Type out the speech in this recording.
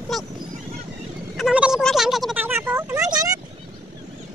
नहीं, अब मोहम्मद अली पूरा क्लाइंब करके बताएगा आपको। Come on, climb up.